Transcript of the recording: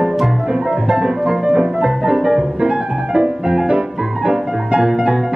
(no speech)